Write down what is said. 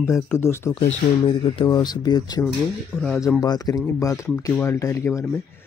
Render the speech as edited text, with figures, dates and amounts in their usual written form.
Back to दोस्तों, कैसे हैं? उम्मीद करता हूँ आप सभी अच्छे होंगे। और आज हम बात करेंगे बाथरूम की वाल टाइल के बारे में।